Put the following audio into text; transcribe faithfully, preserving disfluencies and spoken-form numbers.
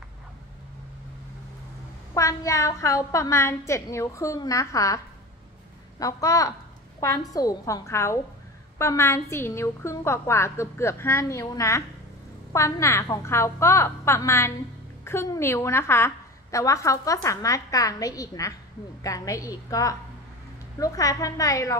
ความยาวเขาประมาณเจ็ดนิ้วครึ่งนะคะ แล้วก็ความสูงของเขาประมาณสี่นิ้วครึ่งกว่าๆเกือบเกือบห้านิ้วนะ ความหนาของเขาก็ประมาณครึ่งนิ้วนะคะ แต่ว่าเขาก็สามารถกางได้อีกนะกางได้อีกก็ ลูกค้าท่านใดลอง